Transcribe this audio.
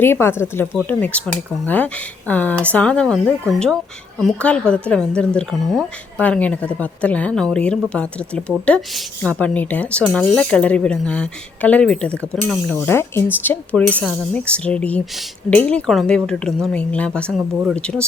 பெரிய பாத்திரத்தில் போட்டு மிக்ஸ் பண்ணிக்கோங்க. சாதம் வந்து கொஞ்சம் முக்கால் பதத்தில் வெந்திருந்துருக்கணும். பாருங்கள், எனக்கு அது பத்தலை. நான் ஒரு இரும்பு பாத்திரத்தில் போட்டு நான் பண்ணிட்டேன். ஸோ நல்லா கிளறி விடுங்க. கிளறி விட்டதுக்கப்புறம் நம்மளோட இன்ஸ்டன்ட் புளி சாதம் mix ready. Daily குழம்பே விட்டுட்டு இருந்தோம்னு வைங்களேன், பசங்க போர் அடிச்சிடும்.